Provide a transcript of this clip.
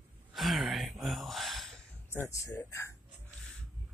Alright, well, that's it.